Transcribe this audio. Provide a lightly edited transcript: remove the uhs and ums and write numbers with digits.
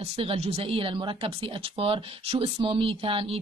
الصيغة الجزيئية للمركب CH4 شو اسمه؟ ميثان.